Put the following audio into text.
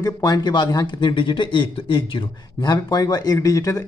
Point के बाद यहाँ कितने डिजिट है, 1, तो 1 0। यहाँ पे पॉइंट के बाद एक डिजिट है तो